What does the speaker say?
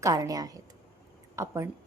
कारणे आहेत. आपण.